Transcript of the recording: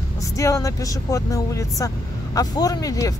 Сделана пешеходная улица. Оформили в